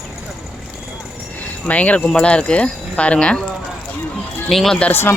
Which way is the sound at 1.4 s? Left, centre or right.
Centre.